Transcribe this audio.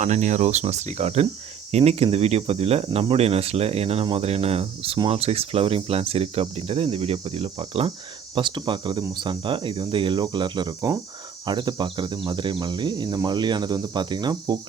Ananya rose nursery garden. இன்றைக்கி இந்த video பதிவில் நம்முடைய நர்சரியில் என்னென்ன மாதிரியான small size flowering plants இருக்குது அப்படின்றத இந்த வீடியோ பதிவில் பார்க்கலாம். ஃபஸ்ட்டு பார்க்குறது முசாண்டா. இது வந்து எல்லோ கலரில் இருக்கும். அடுத்து பார்க்குறது மதுரை மல்லி. இந்த மல்லியானது வந்து பார்த்திங்கன்னா பூக்கள்.